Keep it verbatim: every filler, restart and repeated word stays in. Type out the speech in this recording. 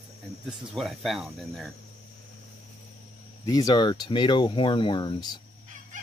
And this is what I found in there. These are tomato hornworms.